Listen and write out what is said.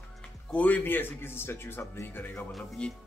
कोई भी ऐसे किसी स्टैचू के साथ नहीं करेगा। मतलब ये।